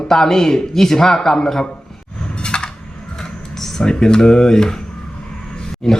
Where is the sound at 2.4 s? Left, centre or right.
Left.